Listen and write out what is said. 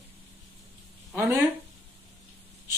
અને.